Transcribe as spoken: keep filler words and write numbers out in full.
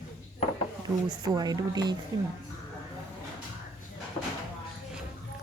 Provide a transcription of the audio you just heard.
ดูสวยดูดีขึ้น